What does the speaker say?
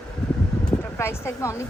এটার প্রাইস থাকবে অনলি।